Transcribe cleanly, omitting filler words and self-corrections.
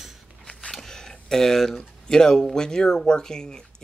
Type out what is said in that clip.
And, you know, when you're working,